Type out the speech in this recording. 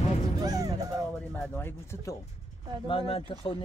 برابری مردم، ای گوست تو. من تو خود.